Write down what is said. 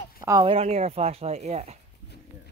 Oh, we don't need our flashlight yet. Yeah.